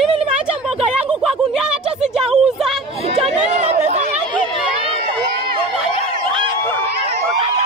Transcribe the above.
Mimi nimeacha mboga yangu kwa gunia hata sijauza. Jamani, na pesa yangu imeenda.